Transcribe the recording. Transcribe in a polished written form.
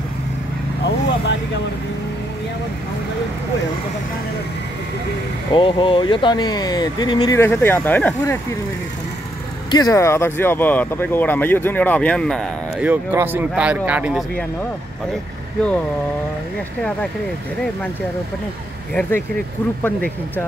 बालिकाबाट यहाँबाट ठाउँ। ओहो, यो त अनि तिरिमिरी रहेछ त यहाँ त, होइन? पुरै तिरिमिरी छ। के छ अध्यक्षजी, अब तपाईँको वडामा यो जुन एउटा अभियान, यो क्रसिङ तार काटिँदैछ? अभियान हो। यो यसले गर्दाखेरि धेरै मान्छेहरू पनि हेर्दाखेरि कुरूप पनि देखिन्छ।